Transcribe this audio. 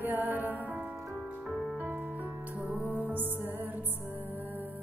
Jara to serce.